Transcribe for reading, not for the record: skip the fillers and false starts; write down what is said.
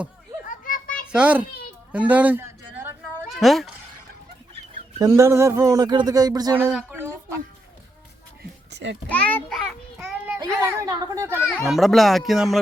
Sir എന്താണ്? എന്താണ് sir ഫോണൊക്കെ എടുത്ത് കൈ പിടിച്ചാണ്? നമ്മുടെ ബ്ലാക്ക് നമ്മളെ.